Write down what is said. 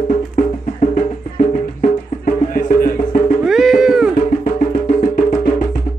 Woo!